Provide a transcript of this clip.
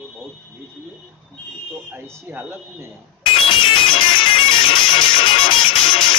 बहुत प्लीज हुए। तो ऐसी हालत में।